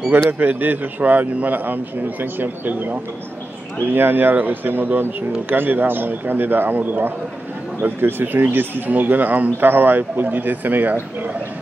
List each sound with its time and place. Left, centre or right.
0.3 s a man's voice: right